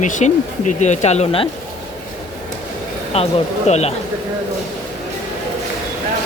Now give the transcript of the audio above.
Machine যদিও চালু না, আগরতলা।